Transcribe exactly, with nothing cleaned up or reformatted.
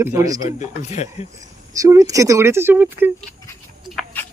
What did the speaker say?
সুমিতকে তো উড়েছে, সুমিতকে।